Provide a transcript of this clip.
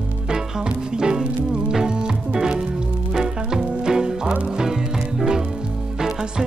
I'm feeling rude. I'm feeling rude. I said.